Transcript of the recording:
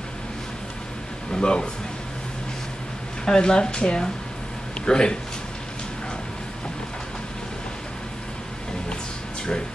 Merlot with me? I would love to. Great. I mean, it's great.